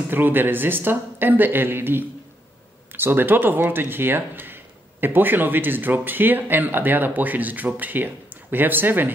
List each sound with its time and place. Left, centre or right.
0.1 s speech: right